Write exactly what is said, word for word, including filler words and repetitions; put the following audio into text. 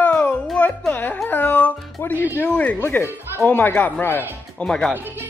What the hell? What are you doing? Look at, oh my God, Mariah. Oh my God.